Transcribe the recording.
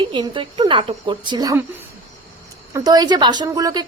কিন্তু একটু নাটক করছিলাম। তো এই যে বাসনগুলোকে